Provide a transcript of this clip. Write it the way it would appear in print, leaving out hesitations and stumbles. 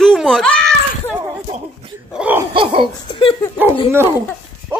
Too much. Oh, oh, oh no.